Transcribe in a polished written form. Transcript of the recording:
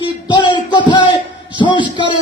দলের কথায় সংস্কারের।